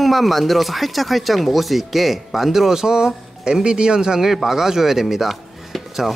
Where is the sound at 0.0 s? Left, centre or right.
Centre.